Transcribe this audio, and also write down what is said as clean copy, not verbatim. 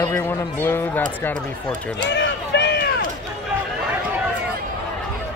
Everyone in blue, that's got to be Fortuna.